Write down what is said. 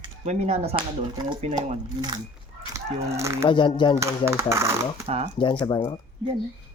May minana sana doon kung open na yung ano, minahan. Yung may, Ah, dyan sa bahay mo? Ha? Dyan sa bahay mo? Diyan eh.